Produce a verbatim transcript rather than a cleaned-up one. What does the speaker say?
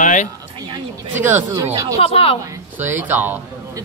来，这个是什么？泡泡。水藻。